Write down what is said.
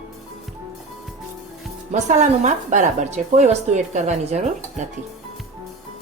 મસાલાનું માપ બરાબર છે, કોઈ વસ્તુ એડ કરવાની જરૂર નથી.